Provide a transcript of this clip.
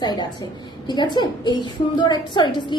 Side আছে, ঠিক আছে? এই সুন্দর একটা, সরি, এটা।